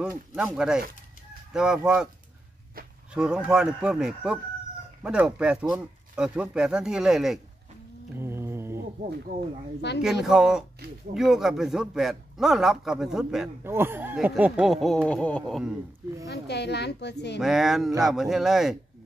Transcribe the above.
นำก็ได้ แต่ว่าพอสูตรของพ่อนี่ปุ๊บนี่ปุ๊บ มันได้ออก 80 08 ทันทีเลยเลข ฝัน กินข้าวอยู่ก็เป็น 08 นอนหลับก็เป็น 08 โอ้ เลขตัวนี้ โห มั่นใจล้านเปอร์เซ็นต์ แม่น ล้านเปอร์เซ็นต์เลย